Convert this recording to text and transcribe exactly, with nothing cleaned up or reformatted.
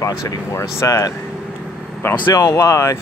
Xbox anymore. It's sad. But I'm still on live.